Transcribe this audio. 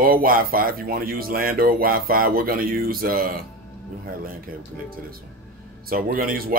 Or Wi-Fi. If you want to use LAN or Wi-Fi, we're going to use, we don't have LAN cable connected to this one. So we're going to use